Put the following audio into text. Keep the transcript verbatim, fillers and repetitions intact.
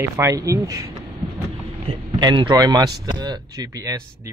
five inch Android Master G P S.